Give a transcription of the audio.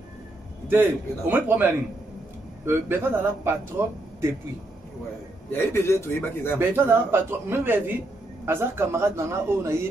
Te, omoni problème ya nini? Bellevue azala patron depuis. Yaye déjà toyebaki eza. Bellevue azala patron, mais Bellevue aza camarade na nga oyo nayebi.